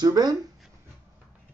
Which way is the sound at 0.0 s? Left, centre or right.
Right.